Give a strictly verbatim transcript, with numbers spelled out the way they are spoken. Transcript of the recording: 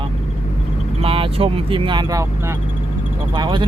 มาชมทีมงานเรานะ ก็ฝากไว้เท่า